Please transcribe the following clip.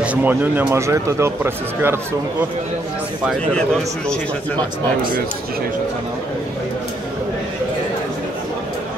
Žmonių nemažai, todėl prasiskverbt sunku. Spider. To już dzisiejsza cena. To już jest dzisiejsza cena.